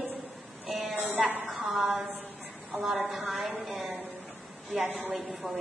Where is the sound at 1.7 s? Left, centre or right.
Centre.